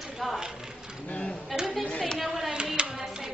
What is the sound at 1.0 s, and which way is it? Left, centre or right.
Speech, left.